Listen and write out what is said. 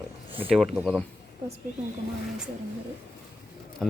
గట్టిగా పట్టుకోపోదాం. పసుపు కుంకుమ అనేసారు అందరూ.